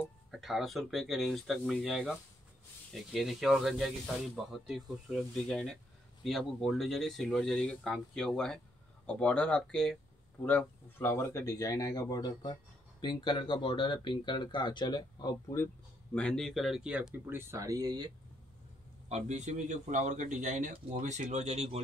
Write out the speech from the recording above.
1800 रुपये के रेंज तक मिल जाएगा। एक ये देखिए ऑर्गेंजा की साड़ी, बहुत ही खूबसूरत डिजाइन है। ये आपको गोल्ड जरी सिल्वर जरी का काम किया हुआ है और बॉर्डर आपके पूरा फ्लावर का डिजाइन आएगा। बॉर्डर पर पिंक कलर का बॉर्डर है, पिंक कलर का आंचल है और पूरी मेहंदी कलर की आपकी पूरी साड़ी है ये। और बीच में जो फ्लावर का डिजाइन है वो भी सिल्वर जरी गोल्ड।